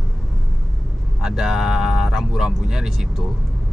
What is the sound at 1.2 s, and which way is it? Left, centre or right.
Speech, centre.